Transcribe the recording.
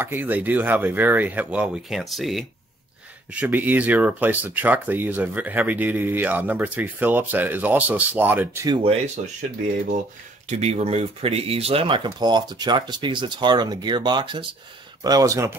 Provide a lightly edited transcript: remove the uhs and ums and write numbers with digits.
They do have a very, well, we can't see. It should be easier to replace the chuck. They use a heavy-duty number 3 Phillips that is also slotted two ways, so it should be able to be removed pretty easily. I'm not going to pull off the chuck just because it's hard on the gearboxes, but I was going to